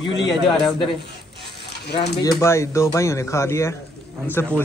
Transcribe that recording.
View लिया जा रहा है उधर। ये भाई दो भाइयों ने खा लिया है, उनसे पूछ।